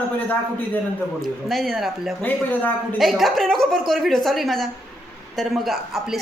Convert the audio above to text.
पहिले 10 कोटी द्या, नंतर बोट देतो. नाही देणार आपल्याला. नाही, पहिले 10 कोटी. ए गप रे, नको बरं करू, व्हिडिओ चालू आहे माझा. तर मग आपले.